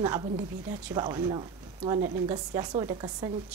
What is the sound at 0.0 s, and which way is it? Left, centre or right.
A woman's voice, centre.